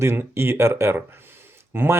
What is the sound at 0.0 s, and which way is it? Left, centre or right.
Speech, right.